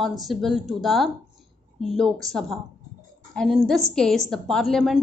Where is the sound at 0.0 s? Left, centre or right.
Centre.